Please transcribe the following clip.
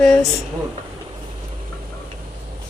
হাফেজ।